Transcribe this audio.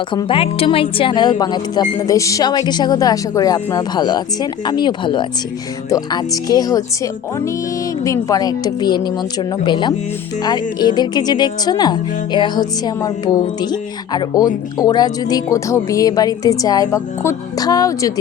Welcome back to my channel বাঙালিতে আপনাদের সবাইকে স্বাগত। আশা করি আপনারা ভালো আছেন, আমিও ভালো আছি। তো আজকে হচ্ছে অনেক দিন পরে একটা বিয়ে নিমন্ত্রণ পেলাম। আর এদেরকে যে দেখছো না, এরা হচ্ছে আমার বৌদি। আর ওরা যদি কোথাও বিয়ে বাড়িতে যায় বা কোথাও যদি